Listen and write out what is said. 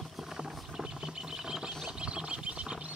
(no speech)